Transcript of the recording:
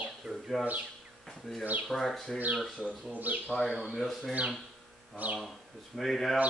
To adjust the cracks here, so it's a little bit tight on this end. It's made out.